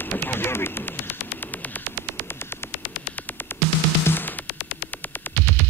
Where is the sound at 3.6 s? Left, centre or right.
Left.